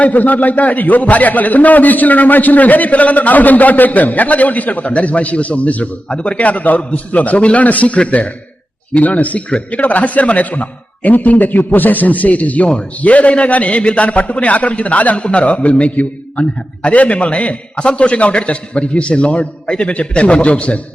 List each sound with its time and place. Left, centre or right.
0.0 s a man's voice: left